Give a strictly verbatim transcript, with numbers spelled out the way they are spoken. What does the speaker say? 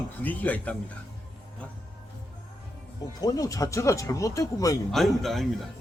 분위기가 있답니다. 어, 번역 자체가 잘못됐구만 이거. 아닙니다, 아닙니다.